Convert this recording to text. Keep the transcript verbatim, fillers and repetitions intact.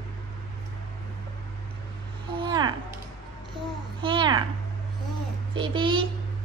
Hair. Hair. Phoebe.